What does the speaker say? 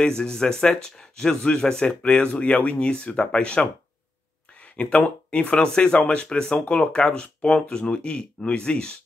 E 17, Jesus vai ser preso e é o início da paixão. Então, em francês há uma expressão colocar os pontos no i, nos is.